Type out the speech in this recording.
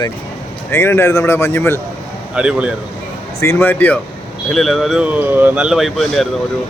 എങ്ങനെയുണ്ടായിരുന്നു നമ്മുടെ മഞ്ഞുമ്മൽ? അടിപൊളിയായിരുന്നു. സീൻ മാറ്റിയോ? ഇല്ല, ഒരു നല്ല വൈബ് തന്നെയായിരുന്നു. ഒരു